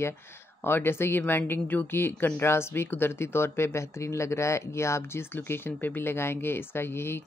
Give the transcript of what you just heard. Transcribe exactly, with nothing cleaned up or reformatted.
है। और जैसे ये वेंडिंग जो कि कंट्रास्ट भी कुदरती तौर पे बेहतरीन लग रहा है, ये आप जिस लोकेशन पे भी लगाएंगे इसका यही।